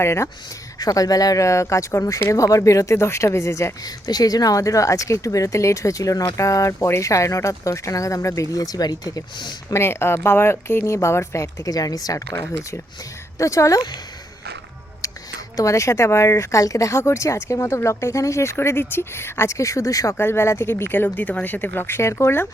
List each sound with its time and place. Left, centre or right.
0.0 s speech: left
0.8 s speech: left
3.8 s speech: left
6.7 s speech: left
9.7 s speech: left
15.5 s speech: left
20.1 s speech: left